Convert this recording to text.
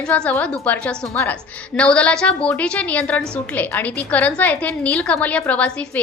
जवळ दुपारच्या सुमारास नौदलाच्या बोटीचे नियंत्रण सुटले आणि ती करंजा येथे नीलकमल या प्रवासी.